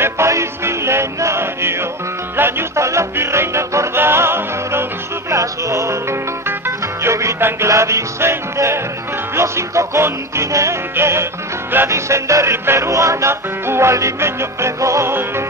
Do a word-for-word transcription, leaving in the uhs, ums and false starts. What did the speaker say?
País milenario, la ñusta, la virreina acordaron su blasón. Yo gritan Gladys Zender, los cinco continentes, Gladys Zender peruana, cual limeño pregón.